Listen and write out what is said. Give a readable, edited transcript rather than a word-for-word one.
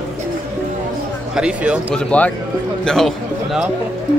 How do you feel? Was it black? No. No?